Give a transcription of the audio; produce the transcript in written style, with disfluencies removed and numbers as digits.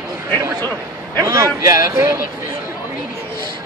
Hammer time. Hammer time. Yeah, that's what it looks like.